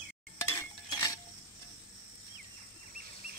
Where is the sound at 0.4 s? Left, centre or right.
Centre.